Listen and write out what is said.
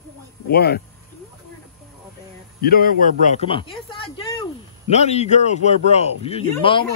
Why? I'm not wearing a bra, Dad. You don't ever wear a bra. Come on. Yes, I do. None of you girls wear bras. You and your mama.